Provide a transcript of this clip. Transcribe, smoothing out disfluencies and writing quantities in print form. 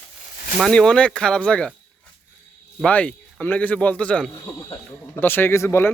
মানে অনেক খারাপ জায়গা। ভাই, আপনি কিছু বলতে চান? দর্শকে কিছু বলেন।